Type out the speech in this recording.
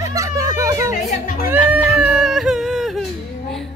Naiyak na ko.